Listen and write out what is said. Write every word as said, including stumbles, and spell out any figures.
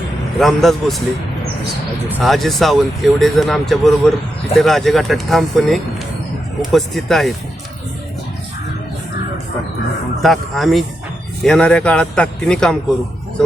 रामदास भोसले, अजय सावंत एवढे जण आमच्याबरोबर इथे राजेघाटात ठामपणे उपस्थित आहेत. ताक आम्ही येणाऱ्या काळात ताकदीने काम करू.